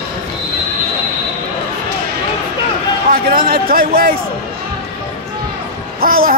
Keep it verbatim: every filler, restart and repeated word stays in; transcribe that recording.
Come on, get on that tight waist. Power.